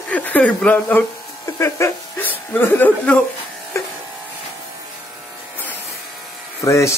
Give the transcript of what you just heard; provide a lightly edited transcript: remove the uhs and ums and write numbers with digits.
Brown out. Brown out, lo. Fresh.